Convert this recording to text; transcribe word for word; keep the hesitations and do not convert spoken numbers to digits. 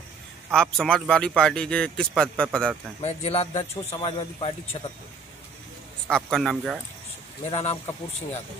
आप समाजवादी पार्टी के किस पद पर पदस्थ हैं? मैं जिलाध्यक्ष हूँ समाजवादी पार्टी छतरपुर। आपका नाम क्या है? मेरा नाम कपूर सिंह यादव।